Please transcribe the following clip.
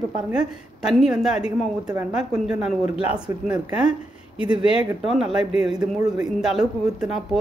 இப்போ பாருங்கள், தண்ணி வந்து அதிகமாக ஊற்ற வேண்டாம். கொஞ்சம் நான் ஒரு கிளாஸ் விட்டுன்னு இருக்கேன். இது வேகட்டும் நல்லா. இப்படி இது முழுகிற இந்த அளவுக்கு ஊற்றுனா.